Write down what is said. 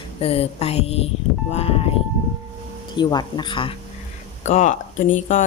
ไป ไหว้ ที่วัดนะคะ ก็ตัวนี้ก็